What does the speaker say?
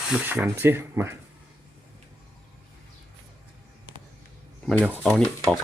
มาเขียนสิ มา มาเร็ว เอานี่ออก